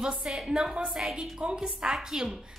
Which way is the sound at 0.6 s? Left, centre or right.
Right.